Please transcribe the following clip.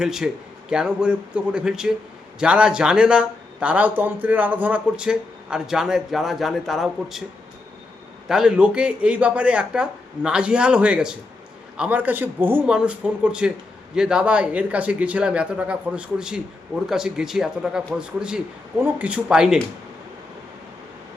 ফেলছে। কেন বিরক্ত করে ফেলছে? যারা জানে না তারাও তন্ত্রের আরাধনা করছে, আর যারা জানে তারাও করছে। তাহলে লোকে এই ব্যাপারে একটা নাজেহাল হয়ে গেছে। আমার কাছে বহু মানুষ ফোন করছে যে দাদা এর কাছে গেছিলাম এত টাকা খরচ করেছি, ওর কাছে গেছি এত টাকা খরচ করেছি, কোনো কিছু পাই নেই।